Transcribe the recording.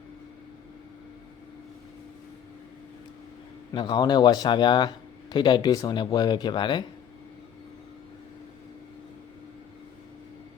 နှကောင်းနဲ့ဝါရှာပြားထိတ်တိုက်တွေ့ဆုံတဲ့ပွဲပဲဖြစ်ပါတယ်။